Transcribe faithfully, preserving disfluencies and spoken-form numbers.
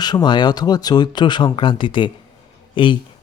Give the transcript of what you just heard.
সময় অথবা চৈত্র সংক্রান্তিতে এই।